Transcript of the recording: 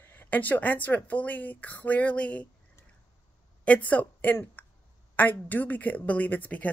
And she'll answer it fully, clearly. And I do believe it's because